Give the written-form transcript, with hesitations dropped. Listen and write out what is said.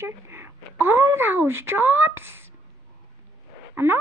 All those jobs? I'm not.